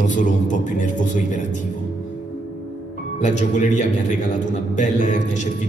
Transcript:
Solo un po' più nervoso e iperattivo. La giocoleria mi ha regalato una bella ernia cervicale.